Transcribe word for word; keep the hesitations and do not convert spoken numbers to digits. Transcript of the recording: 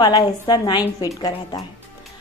वाला हिस्सा nine feet का रहता है।